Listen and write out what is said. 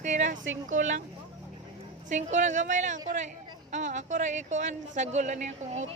Okay ra, 5 lang. 5 lang, gamay lang ako ra. Oh, ako ra ikuan sagol ani akong.